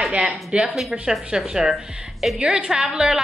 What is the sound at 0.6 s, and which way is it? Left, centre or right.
Speech, centre.